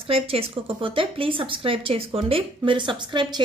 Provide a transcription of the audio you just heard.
Subscribe చేసుకోకపోతే please subscribe చేసుకోండి. మీరు సబ్స్క్రైబ్